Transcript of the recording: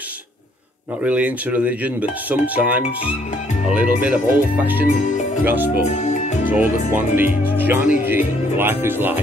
Not really into religion, but sometimes a little bit of old-fashioned gospel is all that one needs. Johnny G, Life is Life.